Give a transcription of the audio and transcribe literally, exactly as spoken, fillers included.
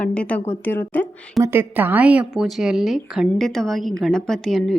ಖಂಡಿತ ಗೊತ್ತಿರುತ್ತೆ. ಮತ್ತು ತಾಯಿಯ ಪೂಜೆಯಲ್ಲಿ ಖಂಡಿತವಾಗಿ ಗಣಪತಿಯನ್ನು.